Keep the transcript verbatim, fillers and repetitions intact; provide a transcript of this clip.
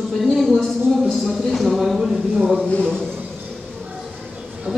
Одним глазком посмотреть на моего любимого гуру.